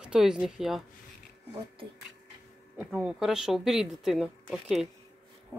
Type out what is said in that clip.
Кто из них я? Вот ты. Ну, хорошо, убери дитину. Окей.